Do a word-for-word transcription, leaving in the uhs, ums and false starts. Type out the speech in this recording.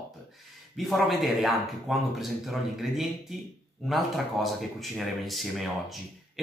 Vi farò vedere anche quando presenterò gli ingredienti un'altra cosa che cucineremo insieme oggi.